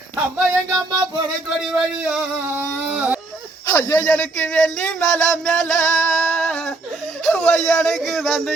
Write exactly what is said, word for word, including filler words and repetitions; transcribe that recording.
அம்மா எங்க அம்மா போன கொடி வழியா. ஐயோ எனக்கு வெள்ளி மேல மேல எனக்கு வந்து.